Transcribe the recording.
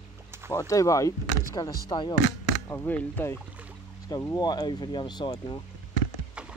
But I do hope it's going to stay on. I really do. Let's go right over the other side now.